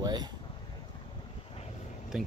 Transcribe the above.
Way. I think.